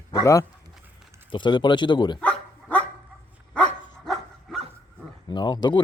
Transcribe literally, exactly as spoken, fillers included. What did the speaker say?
Dobra? To wtedy poleci do góry. No, do góry.